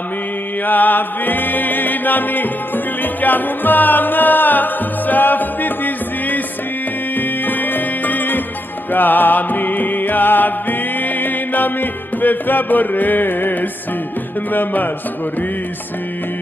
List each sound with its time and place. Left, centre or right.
0.7 s music: left
14.5 s a man's voice: left